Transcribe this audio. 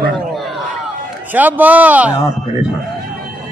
شاباش۔ میں آپ کریساں۔